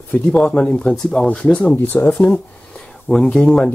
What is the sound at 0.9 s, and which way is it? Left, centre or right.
Speech, centre.